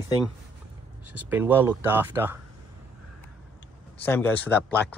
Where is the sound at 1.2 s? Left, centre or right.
Centre.